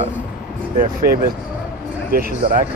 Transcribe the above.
Their favorite dishes that I cook.